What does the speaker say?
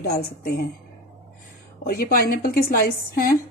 डाल सकते हैं। और ये पाइनएप्पल के स्लाइस हैं।